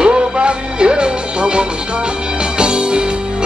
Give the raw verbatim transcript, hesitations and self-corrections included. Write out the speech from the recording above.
Nobody else I wanna stop.